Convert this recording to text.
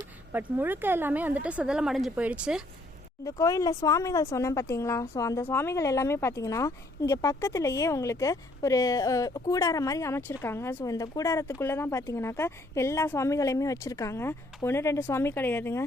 But முழுக்க எல்லாமே வந்துட்டு சிதலம் அடைஞ்சு போயிடுச்சு. இந்த கோயிலில் சுவாமிகள் சொன்னேன் பார்த்தீங்களா? ஸோ அந்த சுவாமிகள் எல்லாமே பார்த்தீங்கன்னா இங்கே பக்கத்துலேயே உங்களுக்கு ஒரு கூடாரம் மாதிரி அமைச்சிருக்காங்க. ஸோ இந்த கூடாரத்துக்குள்ளே தான் பார்த்தீங்கன்னாக்கா எல்லா சுவாமிகளையுமே வச்சுருக்காங்க. 1-2 சுவாமி கிடையாதுங்க.